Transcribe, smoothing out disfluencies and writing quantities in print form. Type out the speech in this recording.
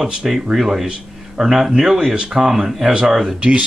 State relays are not nearly as common as are the DC.